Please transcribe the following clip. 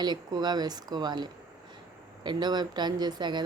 ఎక్కువగా వేసుకోవాలి. రెండో వైపు టర్న్ చేసా కదా.